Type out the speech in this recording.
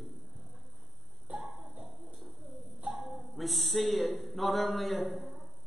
We see it not only